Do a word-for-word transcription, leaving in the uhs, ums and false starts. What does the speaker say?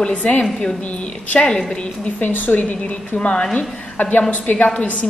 L'esempio di celebri difensori dei diritti umani, abbiamo spiegato il significato.